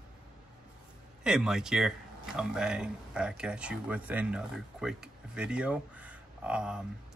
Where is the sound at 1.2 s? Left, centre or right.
Centre.